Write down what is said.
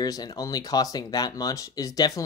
And only costing that much is definitely